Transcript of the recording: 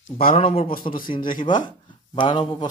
12 number প্ৰশ্নটো চিন ৰাখিবা। 12 নম্বৰ।